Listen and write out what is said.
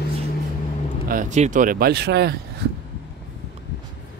Территория большая.